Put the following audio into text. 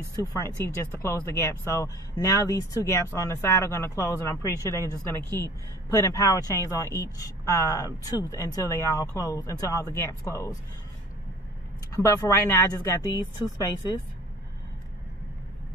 Two front teeth just to close the gap. So now these two gaps on the side are going to close, and I'm pretty sure they're just going to keep putting power chains on each tooth until they all close, until all the gaps close. But for right now, I just got these two spaces.